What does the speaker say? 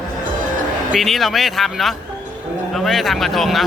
ปีนี้เราไม่ได้ทำเนาะ เราไม่ได้ทำกระทงเนาะ